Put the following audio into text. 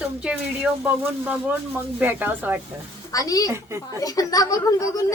तुमचे व्हिडिओ बघून बघून मग भेटावंसं वाटतं. आणि यांना बघून बघून.